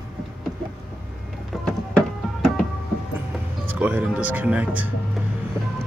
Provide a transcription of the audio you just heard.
Let's go ahead and disconnect.